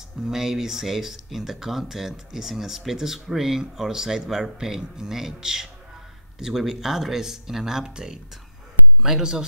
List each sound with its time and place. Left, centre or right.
0.2 s speech: centre